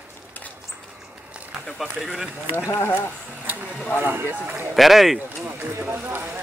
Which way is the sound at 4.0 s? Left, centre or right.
Right.